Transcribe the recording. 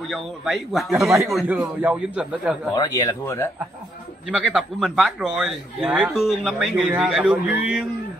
Dâu váy qua. Váy cô dâu dính sình hết trơn. Bỏ nó về là thua rồi đó. Nhưng mà cái tập của mình phát rồi, dễ thương lắm mấy người cải lương duyên.